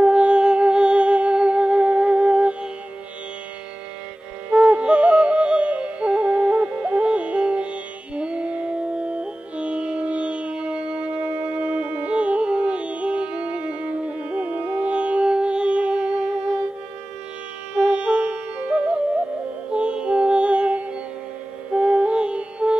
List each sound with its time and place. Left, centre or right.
0.0 s music: right
4.5 s music: right
17.7 s music: right
19.7 s music: right